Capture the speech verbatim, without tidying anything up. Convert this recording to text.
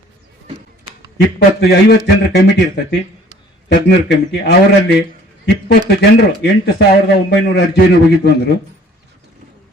ಇಪ್ಪತ್ತು ಐವತ್ತು ಜನರ ಕಮಿಟಿ ಇರ್ತೈತಿ, ತಜ್ಞರ ಕಮಿಟಿ. ಅವರಲ್ಲಿ ಇಪ್ಪತ್ತು ಜನರು ಎಂಟು ಸಾವಿರದ ಒಂಬೈನೂರು ಅರ್ಜಿಯನ್ನು ಹೋಗಿದ್ದು ಅಂದ್ರು.